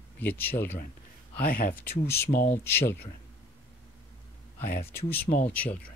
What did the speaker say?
می‌گه children. I have two small children. I have two small children.